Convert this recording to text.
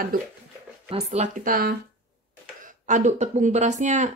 Aduk. Nah, setelah kita aduk tepung berasnya,